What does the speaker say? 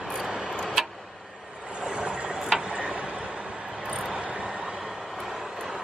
(no speech)